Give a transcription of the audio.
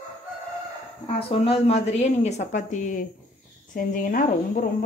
நான் சொன்னது மாதிரியே நீங்கள் சப்பாத்தி செஞ்சீங்கன்னா ரொம்ப ரொம்ப.